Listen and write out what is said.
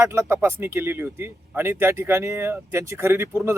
8ला तपासणी केलेली होती आणि त्या ठिकाणी त्यांची खरेदी पूर्ण.